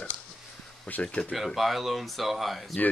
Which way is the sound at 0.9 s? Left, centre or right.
Left.